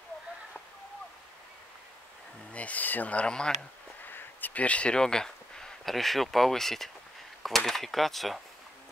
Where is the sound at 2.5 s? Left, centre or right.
Left.